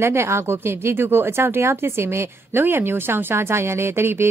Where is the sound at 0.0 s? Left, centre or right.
Right.